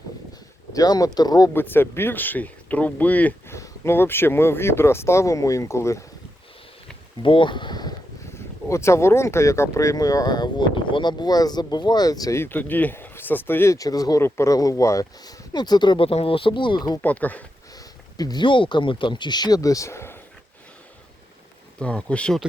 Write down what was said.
Діаметр робиться більший, труби. Ну, взагалі, ми відра ставимо інколи, бо оця воронка, яка приймає воду, вона буває забивається і тоді все стає, через гори переливає. Ну, це треба там в особливих випадках під йолками там чи ще десь. Так, ось.